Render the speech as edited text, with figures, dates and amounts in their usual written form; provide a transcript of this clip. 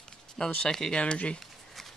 Another Psychic Energy.